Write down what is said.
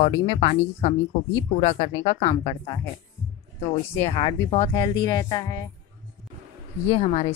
Body में पानी की कमी को भी पूरा करने का काम करता है, तो इससे हार्ट भी बहुत हेल्दी रहता है। ये हमारे।